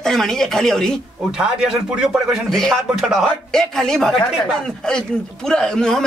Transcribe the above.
तनी मानी एक खाली औरी। उठा दिया सन पुड़ियो पड़े क्वेश्चन भिखार बैठल बा, हट। एक खाली पूरा मुंह में।